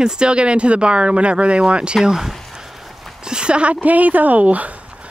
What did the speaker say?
Can still get into the barn whenever they want to. It's a sad day though.